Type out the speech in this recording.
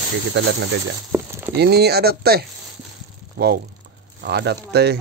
Oke, kita lihat nanti aja. Ini ada teh. Wow, ada teh.